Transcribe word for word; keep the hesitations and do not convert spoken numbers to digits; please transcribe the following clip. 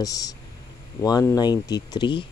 one ninety-three.